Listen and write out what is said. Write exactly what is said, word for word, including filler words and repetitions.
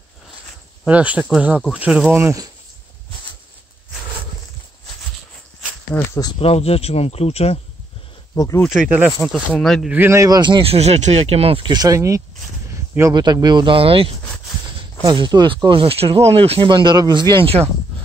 Resztę kozaków czerwonych. Teraz to sprawdzę, czy mam klucze. Bo klucze i telefon to są naj, dwie najważniejsze rzeczy, jakie mam w kieszeni. I oby tak było dalej. Także tu jest kozak czerwony, już nie będę robił zdjęcia.